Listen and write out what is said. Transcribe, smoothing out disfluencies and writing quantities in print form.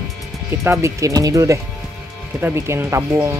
Kita bikin ini dulu deh. Kita bikin tabung.